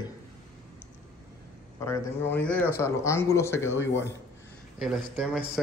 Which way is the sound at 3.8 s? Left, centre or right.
Left.